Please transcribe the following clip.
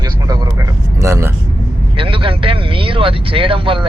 చేసుకుంటా గురువు గారు. నాన్న. ఎందుకంటే మీరు అది చేయడం వల్ల.